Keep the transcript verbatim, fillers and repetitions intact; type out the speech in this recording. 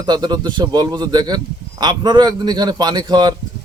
তাদের উদ্দেশ্যে বলবো যে দেখেন, আপনারাও একদিন এখানে পানি খাওয়ার।